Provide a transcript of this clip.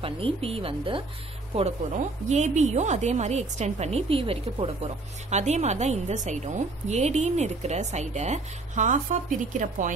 பண்ணி பி வந்து போட போகிறோம். ஏபியும் அதே மாதிரி எக்ஸ்டெண்ட் பண்ணி பி வரைக்கும் போட போகிறோம். அதே மாதிரி தான் இந்த சைடும் ஏடின்னு இருக்கிற சைடை ஹாஃபாக பிரிக்கிற பாயிண்ட்.